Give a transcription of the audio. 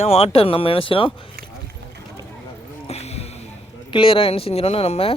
Water நம்ம என்ன செய்யணும், கிளியராக என்ன செஞ்சிடணும்னா நம்ம.